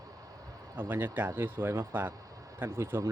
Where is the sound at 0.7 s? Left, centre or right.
Right.